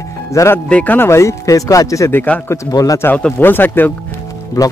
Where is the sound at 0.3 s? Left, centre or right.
Left.